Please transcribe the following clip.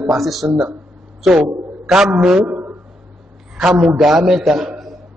Pa sí súnnà. So ká mú gàá mẹ́ta.